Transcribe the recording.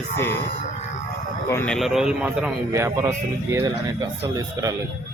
ఒక నెల రోజులు మాత్రం ఈ వ్యాపారస్తులు గేదెలు అనేవి అస్సలు తీసుకురాలేదు.